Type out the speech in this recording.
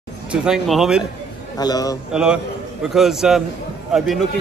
To thank Mohammed. Hello. Hello. Because I've been looking.